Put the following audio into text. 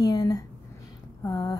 Uh,